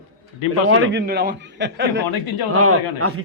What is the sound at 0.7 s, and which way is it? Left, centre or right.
A man's voice, right.